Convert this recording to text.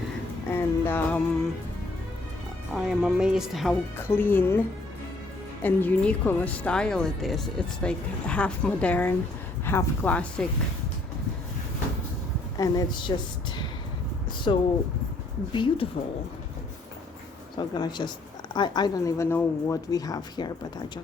And I am amazed how clean and unique of a style it is. It's like half modern, half classic, and it's just so beautiful. So I'm gonna just, I don't even know what we have here, but I just